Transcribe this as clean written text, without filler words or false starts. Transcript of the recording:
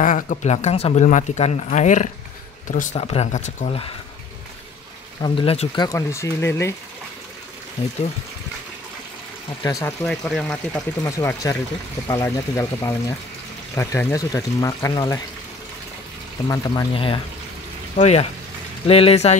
Ke belakang sambil matikan air, terus tak berangkat sekolah. Alhamdulillah juga kondisi lele. Nah, itu ada satu ekor yang mati, tapi itu masih wajar itu. Kepalanya tinggal kepalanya, badannya sudah dimakan oleh teman-temannya ya. Oh ya, lele saya.